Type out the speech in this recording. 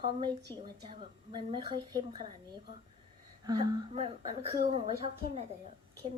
เพราะเมจิมันจะแบบมันไม่ค่อยเข้มขนาดนี้เพราะ มันคือผมก็ชอบเข้มนะแต่เข้ม